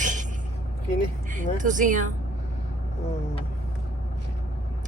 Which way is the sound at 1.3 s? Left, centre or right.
Right.